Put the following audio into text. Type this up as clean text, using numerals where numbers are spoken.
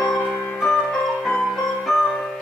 (no speech)